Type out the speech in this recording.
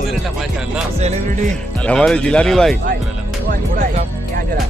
Celebrity हमारे जिलानी भाई।